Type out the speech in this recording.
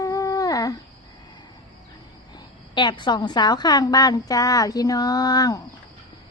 แอบส่องสาวข้างบ้านจ้าพี่น้อง